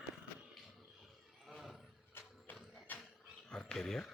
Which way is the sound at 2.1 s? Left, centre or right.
Left.